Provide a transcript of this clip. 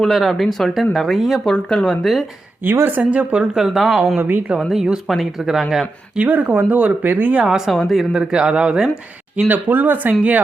Cooler அப்படின்னு சொல்லிட்டு நிறைய பொருட்கள் வந்து இவர் செஞ்ச பொருட்கள் தான் அவங்க வீட்டில் வந்து யூஸ் பண்ணிக்கிட்டு இருக்கிறாங்க. இவருக்கு வந்து ஒரு பெரிய ஆசை வந்து இருந்திருக்கு. அதாவது இந்த புல்வசங்கி